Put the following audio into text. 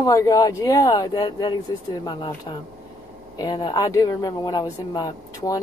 My God, yeah, that existed in my lifetime. And I do remember when I was in my